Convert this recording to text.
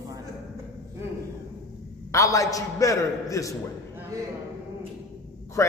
I liked you better this way.